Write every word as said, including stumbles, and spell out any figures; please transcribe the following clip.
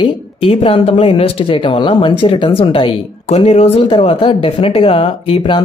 ఈ ప్రాంతంలో ఇన్వెస్ట్ చేయటం వల్ల మంచి రిటర్న్స్ ఉంటాయి. కొన్ని రోజుల తర్వాత డెఫినెట్ గా ఈ ప్రాంతం.